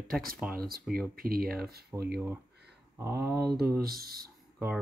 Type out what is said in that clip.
Text files, for your PDFs, for your all those.